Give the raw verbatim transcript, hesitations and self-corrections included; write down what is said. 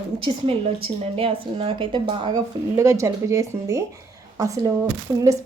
మంచి స్మెల్ వచ్చిందండి. అసలు నాకైతే బాగా ఫుల్గా జలుబు చేసింది, అసలు ఫుల్.